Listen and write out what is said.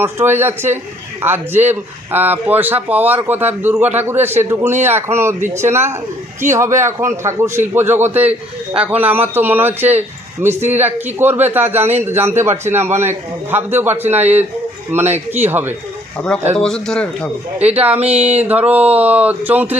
নষ্ট হয়ে যাচ্ছে। আর যে পয়সা পাওয়ার কথা দুর্গা ঠাকুরের, সেটুকুনি এখনও দিচ্ছে না। কি হবে এখন ঠাকুর শিল্প জগতে? এখন আমার তো মনে হচ্ছে মিস্ত্রিরা কি করবে তা জানতে পারছি না, মানে ভাবতেও পারছি না এ মানে কি হবে। আপনারা কত বছর ধরে ঠাকুর? এটা আমি ধরো 34।